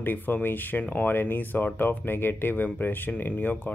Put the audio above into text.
Defamation or any sort of negative impression in your